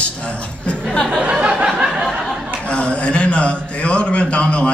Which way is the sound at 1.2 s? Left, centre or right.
Right.